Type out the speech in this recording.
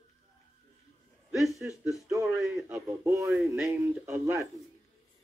This is the story of a boy named Aladdin.